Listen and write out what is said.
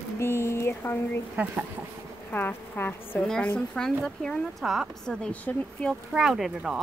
Be hungry. Ha ha, so funny. And there's some friends up here in the top, so they shouldn't feel crowded at all.